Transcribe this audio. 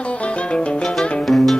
(no speech)